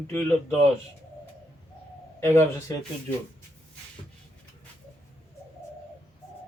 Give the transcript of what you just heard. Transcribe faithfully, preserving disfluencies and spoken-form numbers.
হইল দশ, এগারোশো ছিয়াত্তর জুল।